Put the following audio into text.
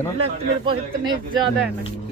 Black तो मेरे पास इतने ज्यादा है ना।